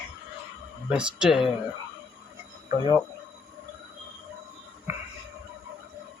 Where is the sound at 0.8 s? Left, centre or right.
Centre.